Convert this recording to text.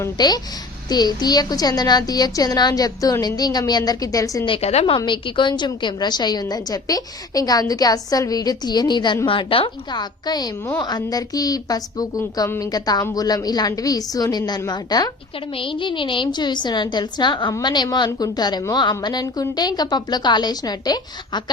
ఉంటే తీయకు చందన తీయకు చందన అని చెప్తూ ఉండింది. ఇంకా మీ అందరికీ తెలిసిందే కదా, మమ్మీకి కొంచెం కెమెరా షై ఉందని చెప్పి ఇంకా అందుకే అస్సలు వీడియో తీయనీదనమాట. ఇంకా అక్క ఏమో అందరికీ పసుపు కుంకుమ ఇంకా తాంబూలం ఇలాంటివి ఇస్తూ ఉండిందనమాట. ఇక్కడ మెయిన్లీ నేను ఏం చూపిస్తున్నాను తెలిసిన, అమ్మనేమో అనుకుంటారేమో, అమ్మని అనుకుంటే ఇంకా పప్పులో కాలేసినట్టే. అక్క.